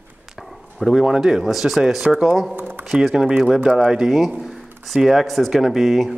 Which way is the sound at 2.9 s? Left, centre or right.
Centre.